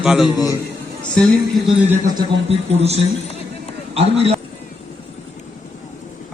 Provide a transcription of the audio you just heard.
ভালো বল। সেলিম কিন্তু নিজের কাজটা কমপ্লিট করেছেন। আর্মি।